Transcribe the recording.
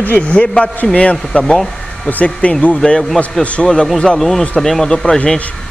De rebatimento, tá bom? Você que tem dúvida aí, algumas pessoas, alguns alunos também mandou pra gente.